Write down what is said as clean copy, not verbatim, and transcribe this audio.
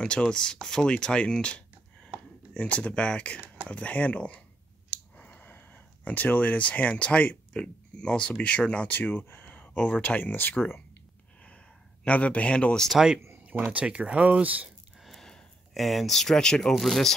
Until it's fully tightened into the back of the handle. Until it is hand tight, but also be sure not to over tighten the screw. Now that the handle is tight, you want to take your hose and stretch it over this